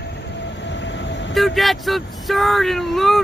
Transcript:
Dude, that's absurd and ludicrous.